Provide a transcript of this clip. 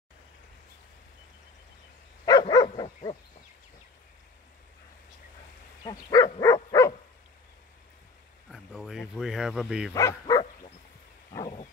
I believe we have a beaver.